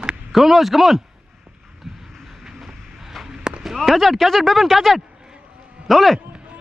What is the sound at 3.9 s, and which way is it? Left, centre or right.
A man's voice, centre.